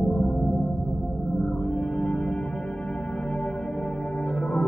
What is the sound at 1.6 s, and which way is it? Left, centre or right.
Ambient music, left.